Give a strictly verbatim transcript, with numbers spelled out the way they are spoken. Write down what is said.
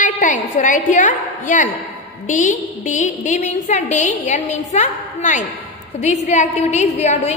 Night time. So write here N D D D means a day, N means a nine. So these three activities we are doing.